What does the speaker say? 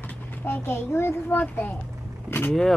Okay, use for that. Yeah.